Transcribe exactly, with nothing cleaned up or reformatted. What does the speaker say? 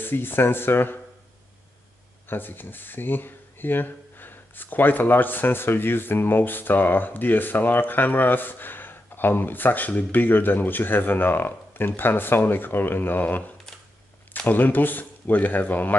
C sensor, as you can see here. It's quite a large sensor used in most uh, D S L R cameras. Um, it's actually bigger than what you have in, uh, in Panasonic or in, uh, Olympus, where you have a